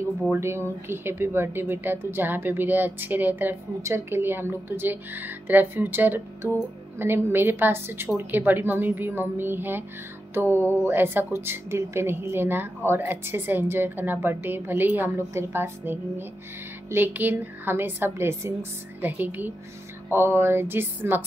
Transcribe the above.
को बोल रही हूँ कि हैप्पी बर्थडे बेटा, तू जहाँ पे भी रहे अच्छे रहे, तेरा फ्यूचर के लिए हम लोग तुझे, तेरा फ्यूचर तू मैंने मेरे पास से छोड़ के बड़ी मम्मी भी मम्मी है, तो ऐसा कुछ दिल पे नहीं लेना और अच्छे से एंजॉय करना बर्थडे। भले ही हम लोग तेरे पास नहीं हैं लेकिन हमेशा ब्लेसिंग्स रहेगी और जिस मकसद।